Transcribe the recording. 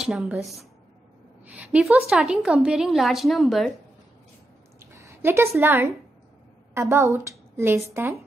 Numbers. Before starting comparing large number, let us learn about less than.